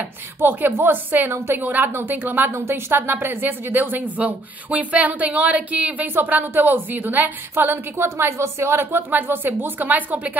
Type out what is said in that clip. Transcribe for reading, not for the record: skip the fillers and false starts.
Porque você não tem orado, não tem clamado, não tem estado na presença de Deus em vão. O inferno tem hora que vem soprar no teu ouvido, né? Falando que quanto mais você ora, quanto mais você busca, mais complicado.